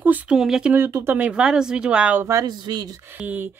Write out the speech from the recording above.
Costume, aqui no YouTube também, várias videoaulas, vários vídeos. E